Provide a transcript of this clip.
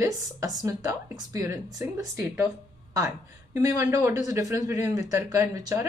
Bliss, asmita, experiencing the state of I. You may wonder what is the difference between vitarka and vichara.